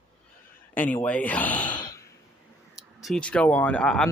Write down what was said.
Anyway, Teach, go on. I'm